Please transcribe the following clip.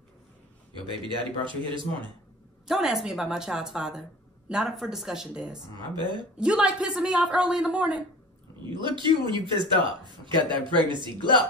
Your baby daddy brought you here this morning. Don't ask me about my child's father. Not up for discussion, Des. My bad. You like pissing me off early in the morning? You look cute when you pissed off. Got that pregnancy glow.